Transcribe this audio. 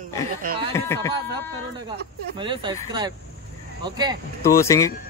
आणि सभा सब करू नका, म्हणजे सबस्क्राईब. ओके. तू सिंगिंग.